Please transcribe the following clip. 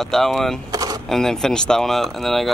Got that one, and then finished that one up, and then I got